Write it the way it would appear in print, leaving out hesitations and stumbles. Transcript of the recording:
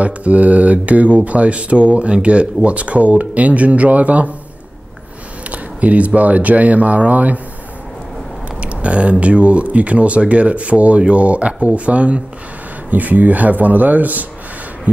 Like the Google Play Store and get what's called Engine Driver. It is by JMRI, and you can also get it for your Apple phone if you have one of those. You